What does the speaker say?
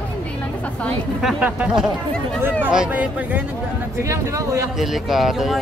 Hindi lang sa side. Uy, baka pa kayo Sige lang, di ba kuya? Delikado.